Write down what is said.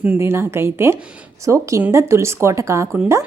నాకైతే. సో కింద తులసి కోట కాకుండా.